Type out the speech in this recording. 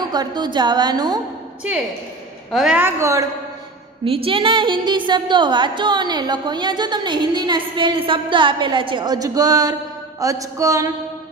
કરતું જવાનું છે. હવે આગળ, નીચેના હિન્દી શબ્દો વાંચો અને લખો. અહીંયા જો તમને હિન્દીના સ્પેલ શબ્દ આપેલા છે, અજગર, અચકન.